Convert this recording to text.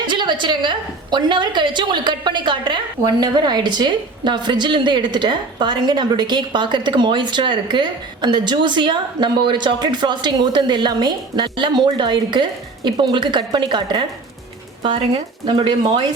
ஃப்ரிட்ஜில் வச்சிருங்க. 1 ஹவர் கழிச்சு உங்களுக்கு கட் பண்ணி காட்டுறேன். 1 ஹவர் ஆயிடுச்சு. நான் ஃப்ரிட்ஜிலேருந்து எடுத்துட்டேன். பாருங்க, நம்மளுடைய கேக் பார்க்கறதுக்கு மாய்ஸ்டராக இருக்குது. அந்த ஜூஸியாக நம்ம ஒரு சாக்லேட் ஃப்ராஸ்டிங் ஊற்றுனது எல்லாமே நல்லா மோல்ட் ஆயிருக்கு. இப்போ உங்களுக்கு கட் பண்ணி காட்டுறேன். பாருங்க, நம்மளுடைய.